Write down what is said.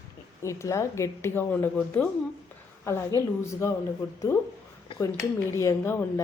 ఇట్లా గట్టిగా ఉండకూడదు, అలాగే లూజ్గా ఉండకూడదు, కొంచెం మీడియంగా ఉండాలి.